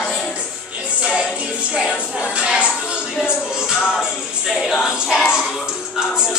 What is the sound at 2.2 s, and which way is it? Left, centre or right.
Music, centre.